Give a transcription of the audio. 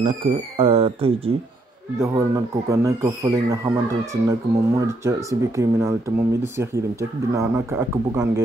Nag tey ji doxal nañ ko nag fële nga xamante ne si nag moom moo di ca cybercriminalité, moom mi di Cheikh Yérim Seck ginnaaw nag ak Bougane Gueye.